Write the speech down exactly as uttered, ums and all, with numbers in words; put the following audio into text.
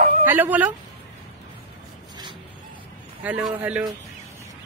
Hello बोलो, hello hello.